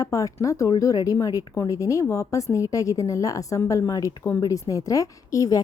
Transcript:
ಪಾರ್ಟ್ನ ತೊಳೆದು ರೆಡಿ ಮಾಡಿ ಇಟ್ಕೊಂಡಿದ್ದೀನಿ. ವಾಪಸ್ ನೀಟಾಗಿ ಇದನ್ನೆಲ್ಲ ಅಸೆಂಬಲ್ ಮಾಡಿ ಇಟ್ಕೊಂಡ್ಬಿಡಿ ಸ್ನೇಹಿತರೆ. ಈ.